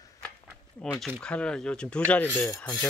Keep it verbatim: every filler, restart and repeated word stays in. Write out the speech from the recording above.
오늘 지금 카메라 요 지금 두 자리인데 한.